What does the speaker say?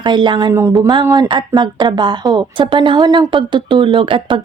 Kailangan mong bumangon at magtrabaho. Sa panahon ng pagtutulog at